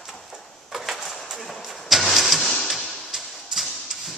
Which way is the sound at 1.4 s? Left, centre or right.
Centre.